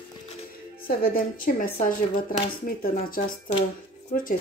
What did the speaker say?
Să vedem ce mesaje vă transmit în această cruce.